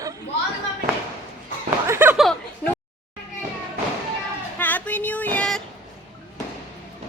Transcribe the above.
Happy new year.